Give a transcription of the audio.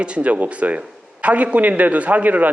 친 적 없어요. 사기꾼인데도 사기를 한.